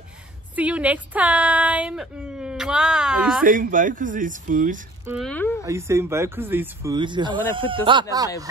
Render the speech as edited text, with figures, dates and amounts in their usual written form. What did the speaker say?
See you next time. Mwah. Are you saying bye because there's food? Mm? Are you saying bye because there's food? I'm gonna put this in as my